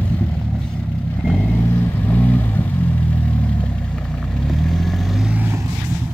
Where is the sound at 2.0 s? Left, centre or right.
Left.